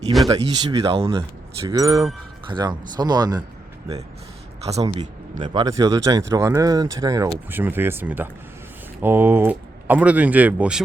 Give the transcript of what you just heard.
2m 20이 나오는 지금 가장 선호하는 가성비 팔레트 8장이 들어가는 차량이라고 보시면 되겠습니다. 아무래도 이제 뭐